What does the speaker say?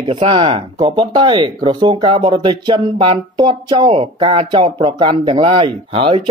កសារ។ ក៏ប៉ុន្តែក្រសួងការបរទេសចិនបានទាត់ចោលការចោទប្រកាន់ទាំងឡាយ ហើយ។